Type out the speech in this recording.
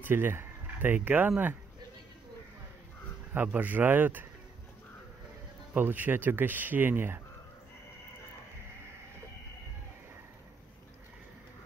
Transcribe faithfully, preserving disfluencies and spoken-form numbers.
Жители Тайгана обожают получать угощения.